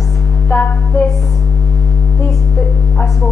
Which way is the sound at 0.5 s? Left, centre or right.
Left.